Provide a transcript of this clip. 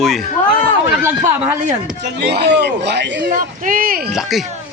Uy. Wow! Baka malaglag pa, mahal yan. Laki! Laki.